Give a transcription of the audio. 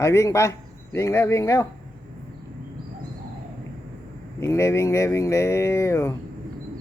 ไปวิ่งไป วิ่งเร็ววิ่งเร็ว วิ่งเร็ววิ่งเร็ววิ่งเร็ว